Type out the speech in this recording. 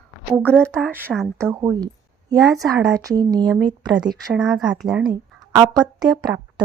उग्रता शांत होईल. या झाडाची नियमित प्रदक्षिणा घातल्याने अपत्य प्राप्त.